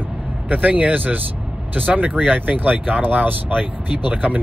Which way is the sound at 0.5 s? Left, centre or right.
Right.